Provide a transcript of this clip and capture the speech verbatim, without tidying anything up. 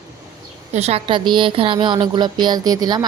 তো শাকটা দিয়ে এখানে আমি অনেকগুলো পেঁয়াজ দিয়ে দিলাম।